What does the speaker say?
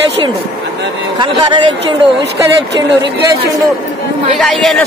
చేసిండు, కనకార తెచ్చిండు, ఉసుక తెచ్చిండు, రిగ్గేసిండు. ఇక 5 ఏళ్ళ.